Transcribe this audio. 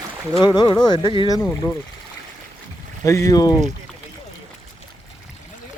എടോ എടോ എടോ, എന്റെ കീഴേന്ന് കൊണ്ടുപോകും. അയ്യോ.